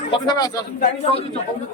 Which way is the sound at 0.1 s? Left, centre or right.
Centre.